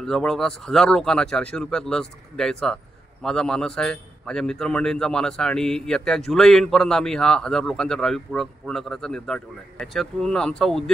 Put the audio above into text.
जवळपास 1000 लोकांना 400 रुपयात लस द्यायचा माझा मानस आहे, माझ्या मित्रमंडळींचा मानस आहे आणि येत्या जुलै एंडपर्यंत आम्ही हा 1000 लोकांचा ड्राईव्ह पूर्ण करायचा निर्धार ठेवला आहे. याच्यातून आमचा उद्देश.